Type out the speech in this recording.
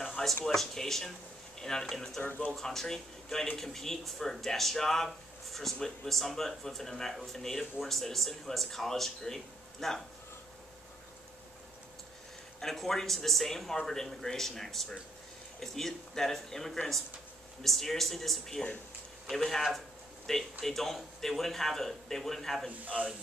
A high school education in a third world country going to compete for a desk job with a native-born citizen who has a college degree? No. And according to the same Harvard immigration expert, if immigrants mysteriously disappeared, they wouldn't have a